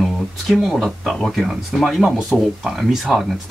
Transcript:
つきものだったわけなんですね。まあ今もそうかな、ミサーなんて。